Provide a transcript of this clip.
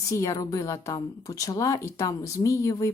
Я робила там, почала, і там змії.